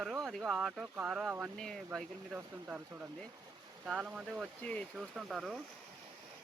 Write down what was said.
అదిగో auto, car అవన్నీ బైకుల మీద వస్తుంటారు చూడండి. చాలా మంది వచ్చి చూస్తుంటారు.